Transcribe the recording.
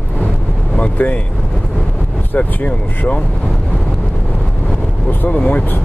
Mantém certinho no chão. Gostando muito.